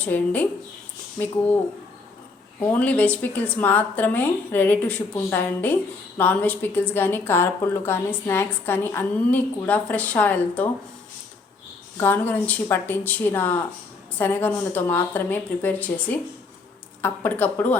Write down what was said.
చేయండి. మీకు only veg pickles మాత్రమే ready to ship ఉంటాయండి. Non veg pickles కానీ, కారపుళ్ళు కానీ, స్నాక్స్ కానీ అన్నీ కూడా ఫ్రెష్ ఆయిల్తో గానుగ నుంచి పట్టించిన శనగ నూనెతో మాత్రమే ప్రిపేర్ చేసి అప్పటికప్పుడు.